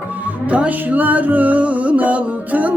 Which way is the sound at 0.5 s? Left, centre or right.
Right.